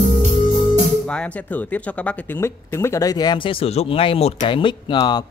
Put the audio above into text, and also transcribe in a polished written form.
Và em sẽ thử tiếp cho các bác cái tiếng mic. Tiếng mic ở đây thì em sẽ sử dụng ngay một cái mic.